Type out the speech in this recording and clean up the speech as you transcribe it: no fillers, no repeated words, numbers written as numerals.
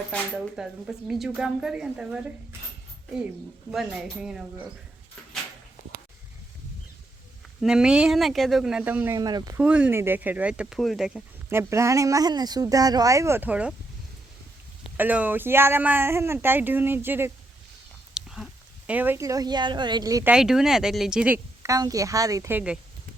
કામ તો ઉતારું, પછી બીજું કામ કરીએ ને તો વરે એ બનાવી એનો બ્લોગ. ને મેં હે ને કીધું કે ને તમને મારે ફૂલ નહીં દેખાડ્યું હોય તો ફૂલ દેખાય. ને પ્રાણીમાં હે ને સુધારો આવ્યો થોડો. એટલે શિયાળામાં હે ને ટાઢું ની જરીક એ એટલો શિયાળો એટલી ટાઢું ને એટલી જરીક કામ કે સારી થઈ ગઈ.